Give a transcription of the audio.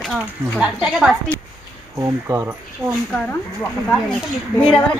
First. ఓంకార. ఓంకారం. మీరెవరు?